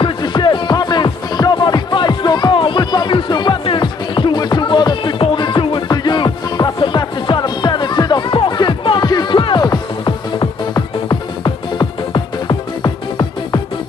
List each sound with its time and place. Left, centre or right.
0.0 s music: left
5.9 s music: left
9.7 s music: left